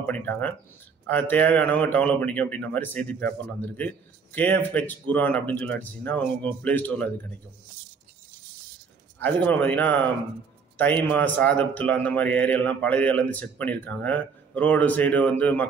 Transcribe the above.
பண்ணிட்டாங்க. அது தேவையானவங்க டவுன்லோட் பண்ணிக்க அப்படின்ற மாதிரி செய்தி பேப்பரில் வந்திருக்கு. KFH குரான் அப்படின்னு சொல்லி அடிச்சிங்கன்னா உங்கள் ப்ளே ஸ்டோரில் அது கிடைக்கும். அதுக்கப்புறம் பார்த்தீங்கன்னா தைமா, சாதப்துல்லா அந்த மாதிரி ஏரியாலாம் பழைய ஏரியாலேருந்து செக் பண்ணியிருக்காங்க. ரோடு சைடு வந்து.